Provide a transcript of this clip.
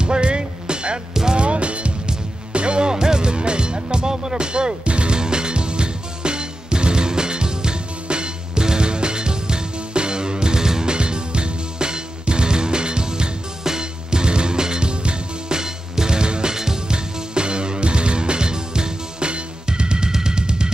Clean and sound, you will hesitate at the moment of truth.